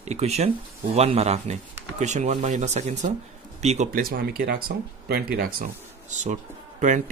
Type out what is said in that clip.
Equation 1 मा राख्ने। Equation 1 मा हेर्न सकिन्छ, पी को प्लेसमा हामी के राख्छौँ? 20 राख्छौँ। सो 20।